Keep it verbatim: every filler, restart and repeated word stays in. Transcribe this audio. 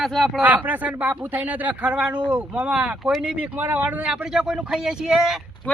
છે આપણો. આપણે સન બાપુ થઈને જ રખડવાનું મામા, કોઈની બીક મારવાનું નહીં. આપણે જો કોઈનું ખાઈએ છીએ.